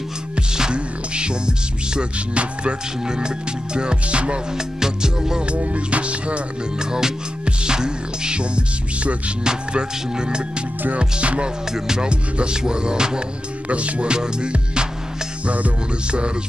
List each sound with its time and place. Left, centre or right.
0.4 s music: right
3.1 s music: right
4.6 s music: centre
5.6 s music: right
6.8 s music: right
11.0 s music: right
11.7 s music: centre
12.1 s music: right
13.7 s music: right
14.1 s music: right
15.4 s music: right